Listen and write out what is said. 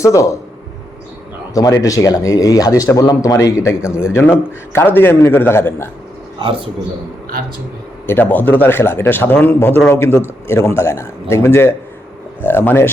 তো তোমার এটা শিখালাম, এই হাদিসটা বললাম তোমার এইটাকে কেন্দ্র, এর জন্য কারোর দিকে এমনি করে তাকাবেন না, আর চোখে যাবেন। আর চোখে। এটা ভদ্রতার খেলাফ। এটা সাধারণ ভদ্ররাও কিন্তু এরকম তাকায় না। দেখবেন যে মানে।